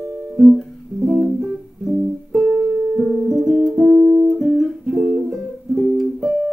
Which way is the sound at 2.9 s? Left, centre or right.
Centre.